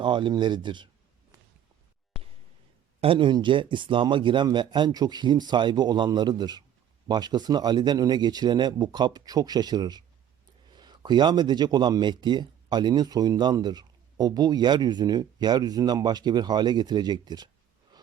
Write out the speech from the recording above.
Alimleridir. En önce İslam'a giren ve en çok hilim sahibi olanlarıdır. Başkasını Ali'den öne geçirene bu Kab çok şaşırır. Kıyam edecek olan Mehdi, Ali'nin soyundandır. O bu yeryüzünü, yeryüzünden başka bir hale getirecektir.